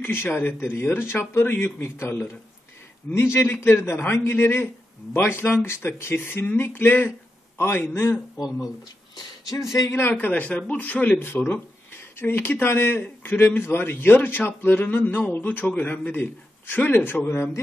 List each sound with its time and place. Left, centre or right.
0.0 s a man's voice: left
8.4 s speech: centre
9.7 s speech: left
10.1 s a man's voice: left